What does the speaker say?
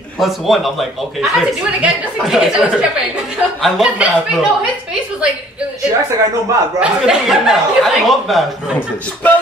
Plus 1. I'm like, okay. I had to do it again just in case I was tripping. I love math, bro. No, his face was like. She acts like I know math, bro. I love math, bro. Spell.